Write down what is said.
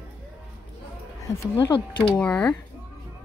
Has a little door.